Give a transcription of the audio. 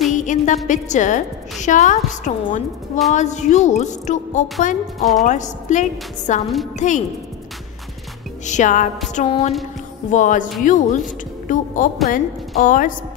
See in the picture, sharp stone was used to open or split something. Sharp stone was used to open or